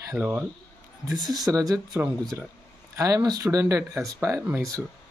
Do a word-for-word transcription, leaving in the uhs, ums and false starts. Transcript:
Hello all, this is Rajat from Gujarat. I am a student at Aspire Mysore.